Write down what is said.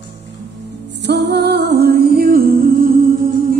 For you.